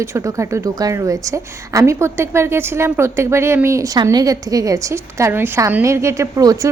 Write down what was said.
ছোটোখাটো দোকান রয়েছে। আমি প্রত্যেকবার গেছিলাম, প্রত্যেকবারই আমি সামনের গেট থেকে গেছি, কারণ সামনের গেটে প্রচুর।